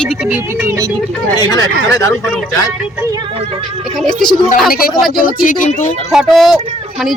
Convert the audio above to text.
এইদিকে beauty queen, এইদিকে। এখানে দারুণ ফটো উঠছে। এখানে এসেছি শুধু অনেকেই ফটো তোলার জন্য, কিন্তু ফটো মানে।